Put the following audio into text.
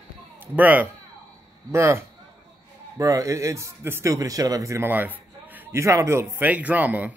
Bruh. Bruh. Bruh, it's the stupidest shit I've ever seen in my life. You're trying to build fake drama.